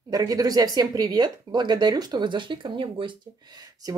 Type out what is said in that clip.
Дорогие друзья, всем привет! Благодарю, что вы зашли ко мне в гости.